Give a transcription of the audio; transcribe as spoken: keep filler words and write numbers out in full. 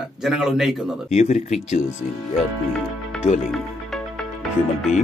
ജനങ്ങൾ ഉന്നയിക്കുന്നത്. Every creatures in earthly dwelling, human being.